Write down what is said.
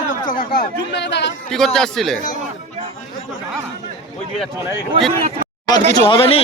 কি করতে আসছিলে? কি কিছু হবে নি?